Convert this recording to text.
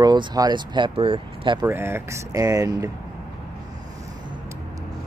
World's hottest pepper, Pepper X, and